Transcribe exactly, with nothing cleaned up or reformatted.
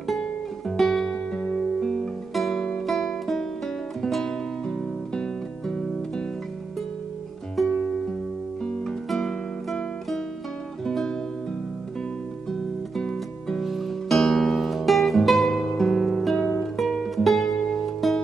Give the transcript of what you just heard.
(no speech)